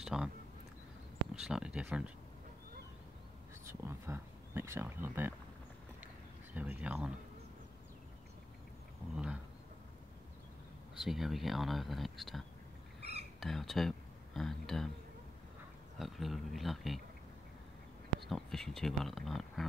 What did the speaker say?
Time. Slightly different. Just sort of mix it up a little bit. See how we get on. We'll see how we get on over the next day or two, and hopefully we'll be lucky. It's not fishing too well at the moment.